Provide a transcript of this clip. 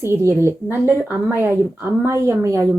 സീരിയലിൽ നല്ലൊരു അമ്മയായും അമ്മായി അമ്മയായും.